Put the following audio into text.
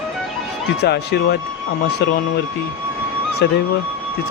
तिचा आशीर्वाद आम्हा सर्वांवरती सदैव तिचा.